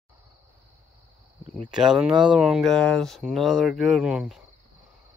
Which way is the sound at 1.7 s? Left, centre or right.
Centre.